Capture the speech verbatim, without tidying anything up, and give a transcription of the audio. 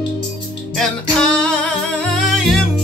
And I am.